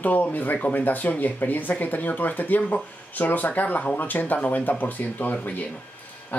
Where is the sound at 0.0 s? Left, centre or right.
Left.